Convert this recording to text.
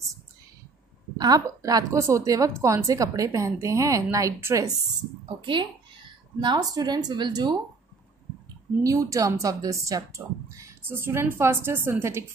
आप रात को सोते वक्त कौन से कपड़े पहनते हैं? Night dress. Okay, now students, we will do new terms of this chapter. So student, first is synthetic.